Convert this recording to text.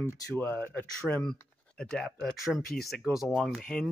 To a trim piece that goes along the hinge.